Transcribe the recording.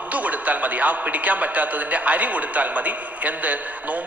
കൊടുത്താൽ മതി, ആ പിടിക്കാൻ പറ്റാത്തതിന്റെ അരി കൊടുത്താൽ മതി. എന്ത്? നോമ്പ്.